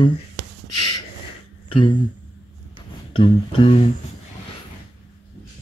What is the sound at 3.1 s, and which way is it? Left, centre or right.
Music, left.